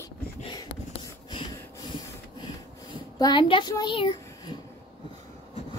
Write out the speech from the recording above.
But I'm definitely here.